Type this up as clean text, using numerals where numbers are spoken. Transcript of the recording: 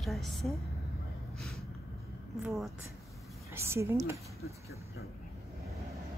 Террасе. Вот. Красивенько.